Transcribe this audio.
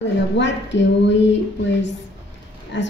De la UAT, que hoy pues hace